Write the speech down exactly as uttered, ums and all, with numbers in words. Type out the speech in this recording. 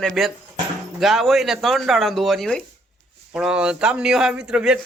અને બે ગા હોય ને ત્રણ દાણા દોવાની હોય, પણ કામની હોય મિત્રો બે.